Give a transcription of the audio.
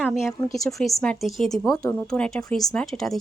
আমি এখন কিছু ফ্রিজ ম্যাট দেখিয়ে দিব। তো নতুন একটা ফ্রিজ ম্যাট এটা।